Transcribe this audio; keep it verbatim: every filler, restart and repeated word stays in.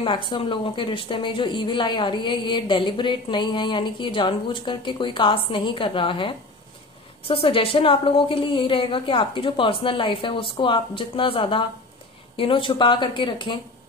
Maximum लोगों के रिश्ते में जो ईविल आई आ रही है ये डेलिबरेट नहीं है, यानी कि ये जानबूझ करके कोई कास्ट नहीं कर रहा है। सो सजेशन आप लोगों के लिए यही रहेगा कि आपकी जो पर्सनल लाइफ है उसको आप जितना ज्यादा you know छुपा करके रखें।